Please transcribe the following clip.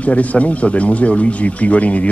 Interessamento del Museo Luigi Pigorini di